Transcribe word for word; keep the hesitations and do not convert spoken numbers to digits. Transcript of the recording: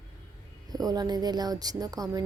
Role అనేది ఎలా వచ్చిందో కామెంట్.